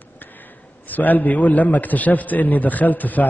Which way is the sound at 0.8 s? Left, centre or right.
Left.